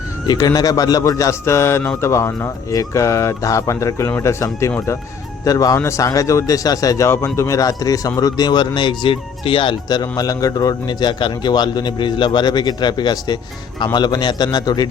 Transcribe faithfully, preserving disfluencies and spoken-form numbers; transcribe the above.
इकडनं काय बदलापूर जास्त नव्हतं भावांनो, एक अ, दहा पंधरा किलोमीटर समथिंग होतं. तर भावांनो, सांगायचा उद्देश असा आहे, जेव्हा पण तुम्ही रात्री समृद्धीवरनं एक्झिट याल तर मलंगगड रोडनेच या, कारण की वालधुनी ब्रिजला बऱ्यापैकी ट्रॅफिक असते. आम्हाला पण येताना थोडी.